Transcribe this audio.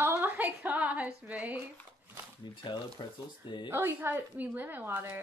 Oh my gosh, babe. Nutella pretzel sticks. Oh, you got me lemon water.